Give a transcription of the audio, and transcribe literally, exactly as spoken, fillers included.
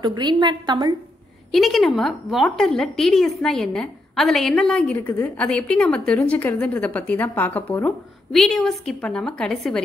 To Green Mat Tamil. இன்னைக்கு நம்ம வாட்டர்ல டிடிஎஸ்னா என்ன, அதுல என்னெல்லாம் இருக்குது, அதை எப்படி நம்ம தெரிஞ்சுக்கிறதுன்றத பத்தி தான் பார்க்க போறோம். வீடியோவை ஸ்கிப் பண்ணாம கடைசி வரைக்கும்.